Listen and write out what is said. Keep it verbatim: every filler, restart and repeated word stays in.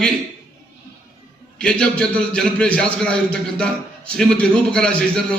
K G F ಕ್ಷೇತ್ರದ ಜನಪ್ರಿಯ ಶಾಸಕರಾಗಿರ್ತಕ್ಕಂಥ ಶ್ರೀಮತಿ ರೂಪಕಲಾ ಶಶಿಧರ್.